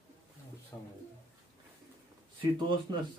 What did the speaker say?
Sitos.